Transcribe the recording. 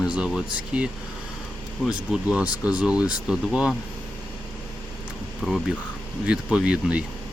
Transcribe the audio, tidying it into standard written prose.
Заводські. Ось, будь ласка, Золи 102. Пробіг відповідний.